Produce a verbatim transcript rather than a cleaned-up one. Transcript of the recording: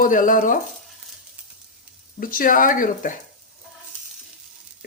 ಎಲ್ಲರೂ, ರುಚಿಯಾಗಿರುತ್ತೆ.